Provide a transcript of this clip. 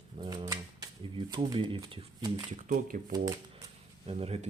І в Ютубі, і в Тіктокі по енергетичній.